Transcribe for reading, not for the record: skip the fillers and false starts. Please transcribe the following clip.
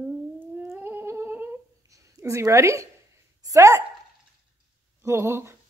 Is he ready? Set. Oh.